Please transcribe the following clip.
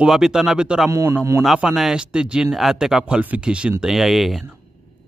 Ku va vitana vito ra munhu, munhu a fanele a ya xitejini a ya teka qualification ya yena.